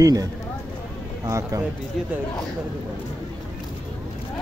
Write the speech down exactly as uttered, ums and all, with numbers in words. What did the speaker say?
Ne. Akam.